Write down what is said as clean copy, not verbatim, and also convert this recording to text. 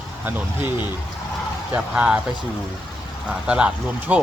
ถนนที่ จะพาไปสู่ ตลาดรวมโชค